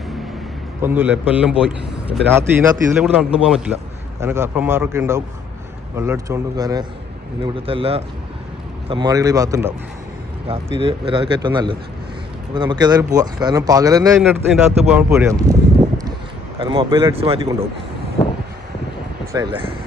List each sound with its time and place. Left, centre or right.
0.8 s a man's voice: centre
10.8 s speech: centre
16.6 s speech: centre
19.3 s speech: centre